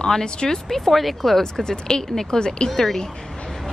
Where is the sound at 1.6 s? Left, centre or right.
Centre.